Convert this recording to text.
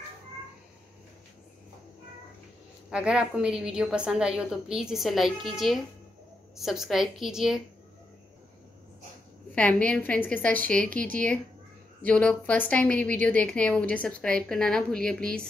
अगर आपको मेरी वीडियो पसंद आई हो तो प्लीज़ इसे लाइक कीजिए, सब्सक्राइब कीजिए, family and friends के साथ शेयर कीजिए। जो लोग फर्स्ट टाइम मेरी वीडियो देख रहे हैं वो मुझे सब्सक्राइब करना ना भूलिए प्लीज़।